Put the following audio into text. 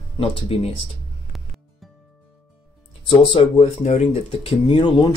Not to be missed. It's also worth noting that the communal laundry